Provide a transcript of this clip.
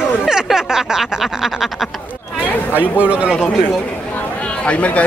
Hay un pueblo que los domingos hay mercadillo.